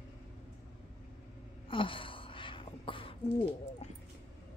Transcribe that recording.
Oh, how cool.